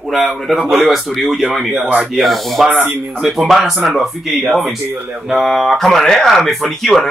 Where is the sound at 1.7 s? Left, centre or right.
Right.